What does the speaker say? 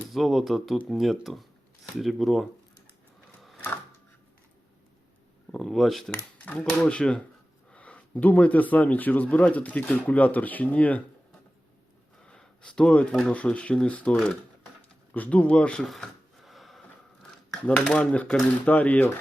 Золота тут нету. Серебро. Вон, бачите. Ну, короче, думайте самі, чи розбирати такий калькулятор, чи ні. Стоїть воно щось, чи не стоїть. Жду ваших нормальних коментарів.